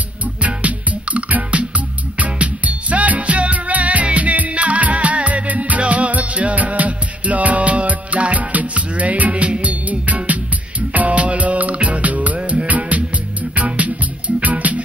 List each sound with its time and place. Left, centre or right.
0.4 s music: right